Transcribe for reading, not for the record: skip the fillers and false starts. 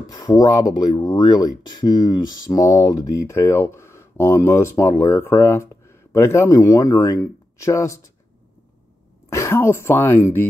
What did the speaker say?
Probably really too small to detail on most model aircraft, but it got me wondering just how fine